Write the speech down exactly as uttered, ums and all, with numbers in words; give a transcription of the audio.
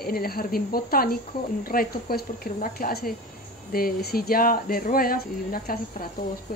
En el jardín botánico, un reto pues porque era una clase de silla de ruedas y una clase para todos pues.